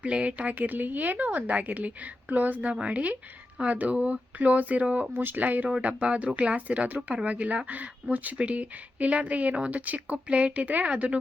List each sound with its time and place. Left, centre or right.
0.0 s a woman's voice: right
2.7 s a woman's voice: right
5.1 s a woman's voice: right